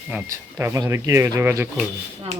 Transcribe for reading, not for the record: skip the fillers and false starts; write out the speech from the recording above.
আচ্ছা, তো আপনার সাথে কীভাবে যোগাযোগ করবে?